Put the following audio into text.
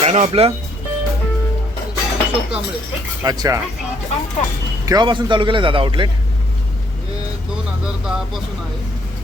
काय नाव आपलं? अशोक कांबळे. अच्छा, केव्हापासून चालू केलं दादा आउटलेट? हे 2010 पासून आहे.